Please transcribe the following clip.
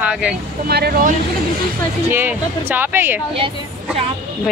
आ गए तुम्हारे रोल। ये चाप है ये? चाप।